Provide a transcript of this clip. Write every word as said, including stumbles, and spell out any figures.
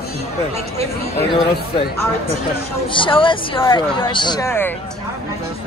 I don't know what else to say. Show us your, your shirt.